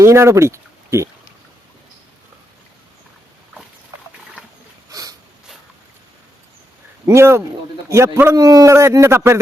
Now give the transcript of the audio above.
മീനാണ് പിടിക്ക്. ഇനി എപ്പോഴും നിങ്ങൾ എന്നെ തപ്പരുത്.